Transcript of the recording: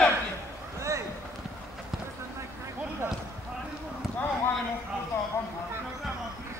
Mamă, mare mă.